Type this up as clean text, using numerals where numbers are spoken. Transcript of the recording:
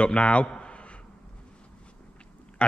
Up now.